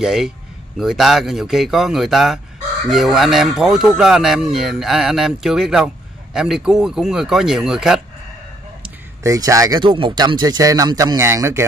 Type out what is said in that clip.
Vậy người ta nhiều khi có người ta nhiều anh em phối thuốc đó, anh em chưa biết đâu. Em đi cứu cũng có nhiều người khách thì xài cái thuốc 100cc 500 ngàn nữa kìa.